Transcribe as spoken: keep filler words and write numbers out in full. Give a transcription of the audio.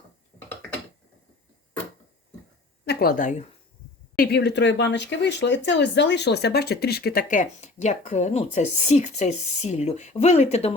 Накладаю. Три півлітрової баночки вийшло, і це ось залишилося, бачите, трішки таке, як, ну, це сік цей з сіллю. Вилити до